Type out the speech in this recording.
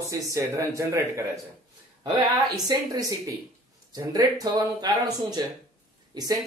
છે જનરેટ કરે છે. હવે આ ઇસેન્ટ્રિસિટી જનરેટ થવાનું કારણ શું છે?